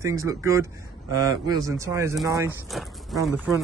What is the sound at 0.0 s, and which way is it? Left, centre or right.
A man's voice, centre.